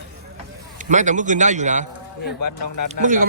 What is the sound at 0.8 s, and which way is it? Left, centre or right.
Speech, right.